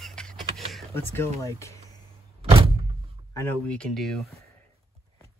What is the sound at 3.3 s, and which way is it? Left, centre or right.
Speech, centre.